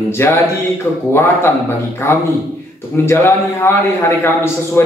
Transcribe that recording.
Menjadi kekuatan bagi kami untuk menjalani hari-hari kami sesuai.